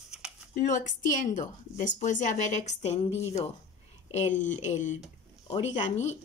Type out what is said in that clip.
Lo extiendo después de haber extendido el origami.